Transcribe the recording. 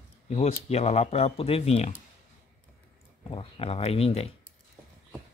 Enrosquei ela lá pra ela poder vir, ó. Ó, ela vai vindo aí.